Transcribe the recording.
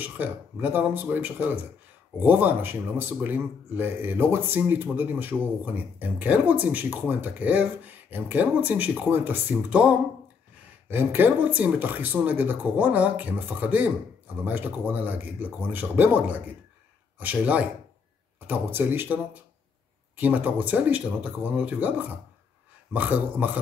לשחרר. בני אדם לא מסוגלים לשחרר את זה. רוב האנשים לא מסוגלים, לא רוצים להתמודד עם השיעור הרוחני. הם כן רוצים שיקחו מהם את הכאב, הם כן רוצים שיקחו מהם את הסימפטום, הם כן רוצים את החיסון נגד הקורונה, כי הם מפחדים. אבל מה יש לקורונה להגיד? לקורונה יש הרבה מאוד להגיד. השאלה היא, אתה רוצה להשתנות? כי אם אתה רוצה להשתנות, הקורונה לא תפגע בך. מחלה.